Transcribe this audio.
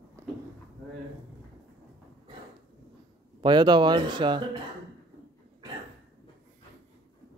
Baya da varmış ha.